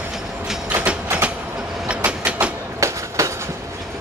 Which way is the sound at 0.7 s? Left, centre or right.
Right.